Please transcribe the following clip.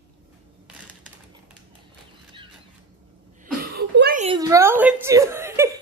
What is wrong with you?